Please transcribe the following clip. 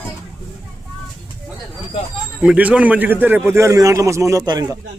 మీ discount మంచిగా ఇస్తే రేపు పొద్దుగాల మీ దాంట్లో మస్తు మంది వస్తారు ఇంకా.